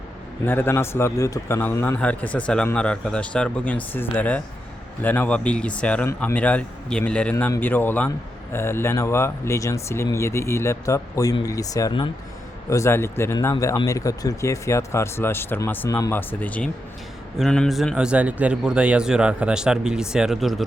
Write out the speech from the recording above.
Nerede Nasıl adlı YouTube kanalından herkese selamlar arkadaşlar. Bugün sizlere Lenovo bilgisayarın amiral gemilerinden biri olan Lenovo Legion Slim 7i laptop oyun bilgisayarının özelliklerinden ve Amerika-Türkiye fiyat karşılaştırmasından bahsedeceğim. Ürünümüzün özellikleri burada yazıyor arkadaşlar. Bilgisayarı durdurup